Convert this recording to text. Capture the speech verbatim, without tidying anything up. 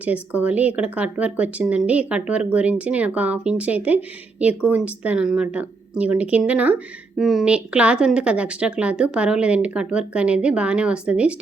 చేసుకోవాలి. ఇక్కడ cut work వచ్చిందండి. ఈ కట్ వర్క్ గురించి నేను ఒక హాఫ్ ఇంచ్ అయితే ఎక్కువ ఉంచుతాను అనమాట. ఇదిగోండి, కిందన మే క్లాత్ ఉంది కదా, ఎక్స్ట్రా క్లాత్, పర్వాలేదండి, కట్ వర్క్ అనేది బాగానే వస్తుంది.